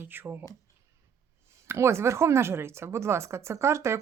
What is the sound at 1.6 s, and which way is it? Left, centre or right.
Speech, right.